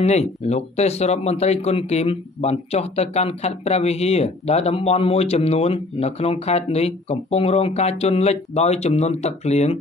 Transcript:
នេះ លោកទេសរដ្ឋមន្ត្រីគន់ គីម បានចុះទៅកាន់ខេត្តព្រះវិហារ ដែលតំបន់មួយចំនួននៅក្នុងខេត្តនេះកំពុងរងការជន់លិចដោយជំនន់ទឹកភ្លៀង។